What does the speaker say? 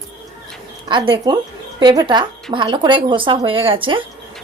আর দেখুন পেঁপেটা ভালো করে ঘষা হয়ে গেছে।